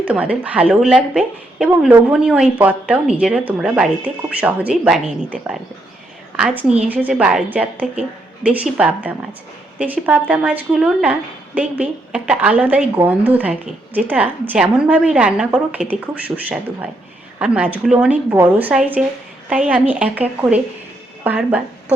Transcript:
তোমাদের ভালোও লাগবে এবং লোভনীয় এই পদটাও নিজেরা তোমরা বাড়িতে খুব সহজেই বানিয়ে নিতে পারবে। আজ নিয়ে এসেছে বাজার থেকে দেশি পাবদা মাছ। দেশি পাবদা মাছগুলোর না দেখবে একটা আলাদাই গন্ধ থাকে, যেটা যেমনভাবেই রান্না করো খেতে খুব সুস্বাদু হয়। আর মাছগুলো অনেক বড় সাইজের, তাই আমি এক এক করে বারবার।